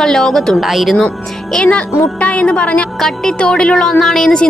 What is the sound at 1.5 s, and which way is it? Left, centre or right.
Speech, centre.